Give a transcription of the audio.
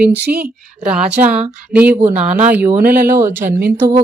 రాజా, నీవు నానా యోనులలో జన్మింతువు.